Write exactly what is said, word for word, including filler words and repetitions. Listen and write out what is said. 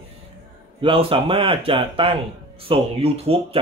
เราสามารถจะตั้งส่ง YouTube จาก